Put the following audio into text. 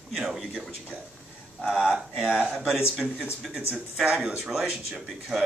You know, you get what you get. But it's a fabulous relationship because.